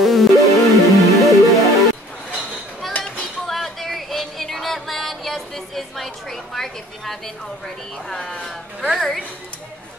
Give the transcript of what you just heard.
Hello, people out there in internet land. Yes, this is my trademark if you haven't already heard.